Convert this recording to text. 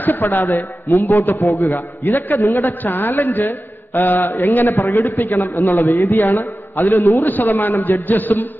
നിരാശപ്പെടാതെ മുമ്പോട്ട് പോകുക. ഇതൊക്കെ നിങ്ങളുടെ ചാലഞ്ച് എങ്ങനെ പ്രകടിപ്പിക്കണം എന്നുള്ള വേദിയാണ്. അതിൽ 100% ജഡ്ജസും.